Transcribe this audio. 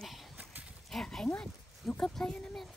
Here, hang on. You can play in a minute.